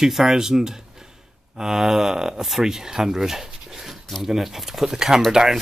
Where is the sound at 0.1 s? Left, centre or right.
Centre.